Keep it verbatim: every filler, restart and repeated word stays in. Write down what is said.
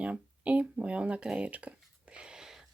I moją naklejeczkę.